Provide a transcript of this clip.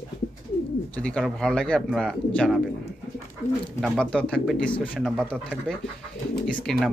যদি কারো ভালো লাগে আপনারা জানাবেন। নাম্বার দেওয়া থাকবে, ডিসক্রিপশন নাম্বার দেওয়া থাকবে, স্ক্রিন নাম্বার।